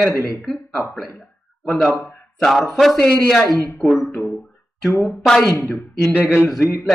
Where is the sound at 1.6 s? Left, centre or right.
Centre.